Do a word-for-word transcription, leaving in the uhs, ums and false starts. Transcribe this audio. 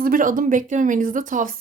Bir adım beklememenizi de tavsiye